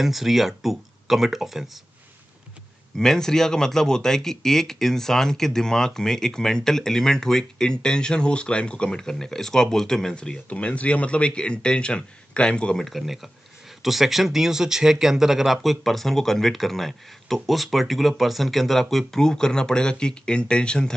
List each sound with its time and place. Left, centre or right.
0.0 s speech: centre
3.0 s speech: centre
12.7 s speech: centre